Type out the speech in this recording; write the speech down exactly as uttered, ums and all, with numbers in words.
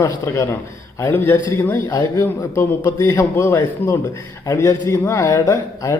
നക്ഷത്രക്കാരനാണ്. അയാൾ വിചാരിച്ചിരിക്കുന്നത്, അയാൾക്ക് ഇപ്പോൾ മുപ്പത്തി ഒമ്പത് വയസ്സെന്നുണ്ട്, അയാൾ വിചാരിച്ചിരിക്കുന്നത് അയാളുടെ അയാളുടെ.